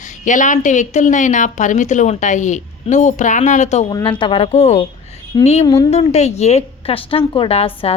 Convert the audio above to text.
ఎలాంటి వ్యక్తులనైనా పరిమితులు ఉంటాయి. నువ్వు ప్రాణాలతో ఉన్నంత వరకు నీ ముందుండే ఏ కష్టం కూడా.